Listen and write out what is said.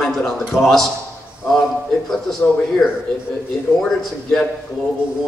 On the cost. It put this over here. In order to get global warming.